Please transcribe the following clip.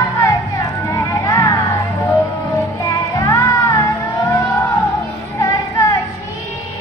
परचम लहरा दो, लहरा दो। सरकशी।